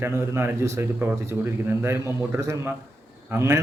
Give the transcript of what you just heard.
ഒരു 4-5 ദിവസമായിട്ട് പ്രവർത്തിച്ചുകൊണ്ടിരിക്കുന്നത്. എന്തായാലും മമ്മൂട്ടിയുടെ സിനിമ അങ്ങനെ.